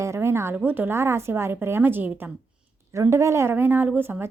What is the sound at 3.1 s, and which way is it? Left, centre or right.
Speech, right.